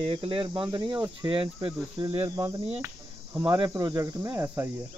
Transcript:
एक लेयर बांधनी है और 6 इंच पे दूसरी लेयर बांधनी है। हमारे प्रोजेक्ट में ऐसा ही है।